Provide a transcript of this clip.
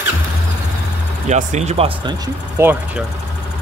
E acende bastante forte, ó.